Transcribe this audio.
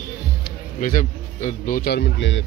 वैसे 2-4 मिनट ले लेते।